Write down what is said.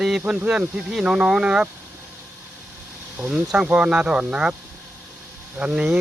ดีเพื่อนๆพี่ๆน้องๆนะครับ ผมช่างพรนาถ่อนนะครับ วันนี้